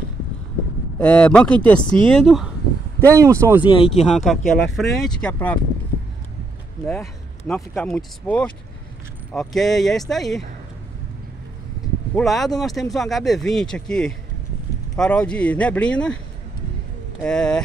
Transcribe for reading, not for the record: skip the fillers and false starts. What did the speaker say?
Banco em tecido. Tem um sonzinho aí que arranca aquela frente, que é pra, né, não ficar muito exposto. Ok, é isso daí. O lado nós temos um HB20 aqui, farol de neblina.